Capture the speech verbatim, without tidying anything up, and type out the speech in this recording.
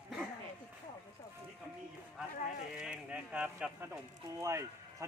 นี่ก็มีอยู่พักนั่นเองนะครับ กับขนมกล้วย